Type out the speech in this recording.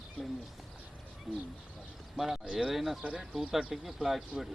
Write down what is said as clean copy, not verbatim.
Claim చేస్తాం. మరి ఏదైనా సరే 2:30కి ఫ్లాగ్స్ పెట్టి.